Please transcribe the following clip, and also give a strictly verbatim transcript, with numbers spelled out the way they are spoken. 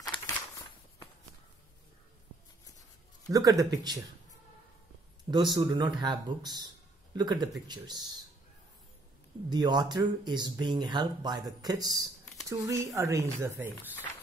Look at the picture. Those who do not have books, look at the pictures. The author is being helped by the kids to rearrange the things.